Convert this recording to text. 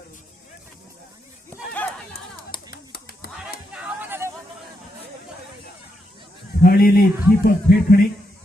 ದಾಳಿಯಲ್ಲಿ ದೀಪಕ್ ಪೇಠಣಿ.